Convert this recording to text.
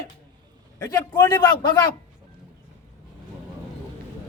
हेचेर कोणी बघा.